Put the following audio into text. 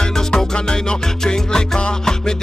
I no smoke and I no drink liquor. Me.